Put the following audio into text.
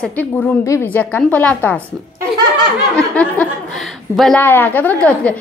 ಸಟ್ಟಿ ಗುರುಂಬಿ ವಿಜಕ್ಕನ್ ಬಲಾವತಾಸ್ನು. ಬಲಾಯಾಕದ್ರ.